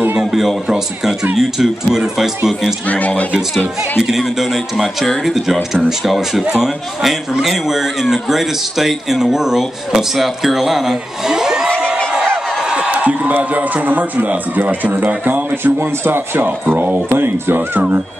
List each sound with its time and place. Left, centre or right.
0.0 s a sound: right
0.3 s a man's voice: centre
2.9 s speech: left
4.2 s speech: centre
6.4 s speech: centre
12.6 s a sound: right
12.9 s speech: right
15.6 s speech: right
16.7 s speech: right
17.1 s speech: right
17.6 s speech: right